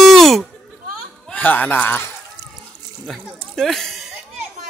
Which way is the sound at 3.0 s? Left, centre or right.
Centre.